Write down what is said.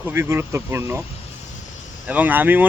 খুবই গুরুত্বপূর্ণ এবং আমি।